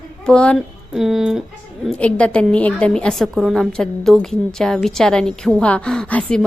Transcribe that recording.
पण एकदा त्यांनी, एकदा मी, असं करून आमच्या दोघींच्या विचाराने किंवा हसी.